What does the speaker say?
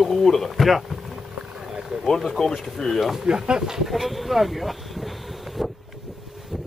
Rudere. Ja. Und das komische Gefühl, ja? Ja, kann man so sagen, ja.